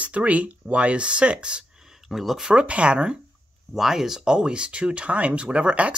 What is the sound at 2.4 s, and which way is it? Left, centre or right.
Speech, right.